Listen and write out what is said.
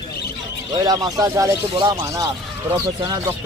Böyle masaj aleti bulamam ha. Profesyonel doktor.